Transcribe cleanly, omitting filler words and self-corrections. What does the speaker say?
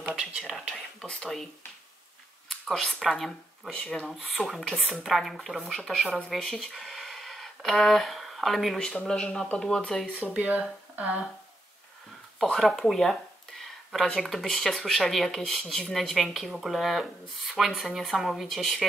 Zobaczycie raczej, bo stoi kosz z praniem, właściwie no, suchym, czystym praniem, które muszę też rozwiesić. Ale Miluś tam leży na podłodze i sobie pochrapuje. W razie gdybyście słyszeli jakieś dziwne dźwięki, w ogóle słońce niesamowicie świeci.